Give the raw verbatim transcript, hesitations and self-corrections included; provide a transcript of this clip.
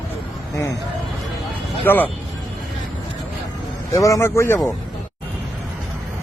হুম, চলো, এবার আমরা কই যাব?